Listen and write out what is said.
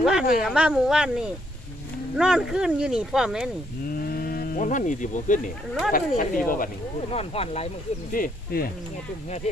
ว่านนี่มาหมู่ว่านนี่ นอนขึ้นอยู่นี่พ่อแม่นี่ นอนนี่ดิบ่ขึ้นนี่ นอนอยู่นี่ ฝันดีบ่บัดนี้ นอนห่อนไหลเมื่อคืน ที่ นี่ เหือตุ่มเหือเท